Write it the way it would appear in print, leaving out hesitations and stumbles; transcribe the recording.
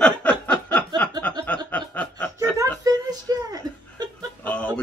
You're not finished yet. Oh,